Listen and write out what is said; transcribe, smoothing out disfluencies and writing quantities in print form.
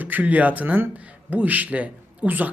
Külliyatının bu işle uzak.